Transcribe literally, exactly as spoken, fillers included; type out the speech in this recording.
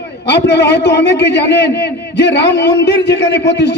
আপনারা হয়তো অনেকে জানেন যে রাম মন্দির যেখানে প্রতিষ্ঠিত।